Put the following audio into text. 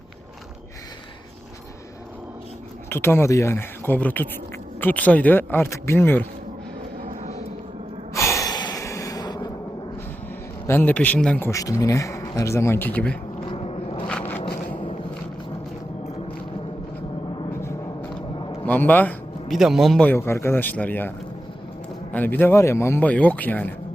Tutamadı yani. Kobra tutsaydı artık bilmiyorum. Ben de peşinden koştum yine her zamanki gibi. Mamba, bir de mamba yok arkadaşlar ya. Hani bir de var ya, mamba yok yani.